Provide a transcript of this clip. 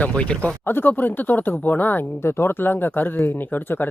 தான் போய்க்கிருக்கோம். அதுக்கப்புறம் இந்த தோட்டத்துக்கு போனால் இந்த தோட்டத்தில் அங்கே கருது இன்னைக்கு அடிச்ச கருது.